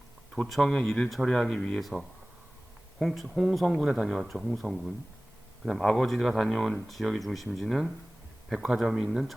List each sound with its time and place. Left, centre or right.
0.4 s speech: centre
3.0 s speech: centre
3.2 s speech: centre